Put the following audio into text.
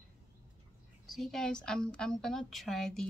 So you guys, I'm gonna try these.